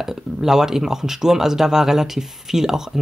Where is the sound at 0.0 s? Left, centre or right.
Centre.